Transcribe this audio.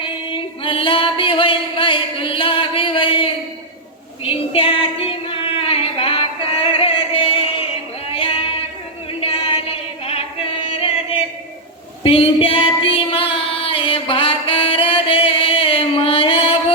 मल्ला B होईन by, तुला B होईन. पिंट्याची माय भाकर दे, मया गुंडाले भाकर दे. पिंट्याची माय भाकर दे, माया.